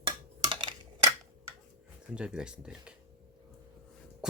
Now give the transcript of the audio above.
손잡이가 있습니다. 이렇게.